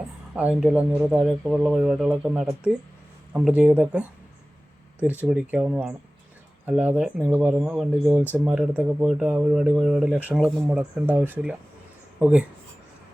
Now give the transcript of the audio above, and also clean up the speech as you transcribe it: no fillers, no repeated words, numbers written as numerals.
1000 രൂപ 500 താഴെയൊക്കെ ഉള്ള വഴിപാടുകളൊക്കെ നടത്തി നമ്മുടെ ജീവിതമൊക്കെ തിരിച്ചു പിടിക്കാവുന്നതാണ്. അല്ലാതെ നിങ്ങൾ പറയുന്ന വണ്ടി ജ്യോത്സ്യന്മാരുടെ അടുത്തൊക്കെ പോയിട്ട് ആ വഴിപാട് വഴിപാട് ലക്ഷങ്ങളൊന്നും മുടക്കേണ്ട ആവശ്യമില്ല. ഓക്കെ.